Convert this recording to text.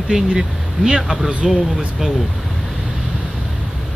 Контейнере не образовывалось болото.